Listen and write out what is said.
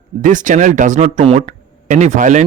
This channel does not promote any violent.